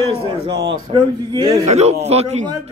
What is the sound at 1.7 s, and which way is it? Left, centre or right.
Speech, right.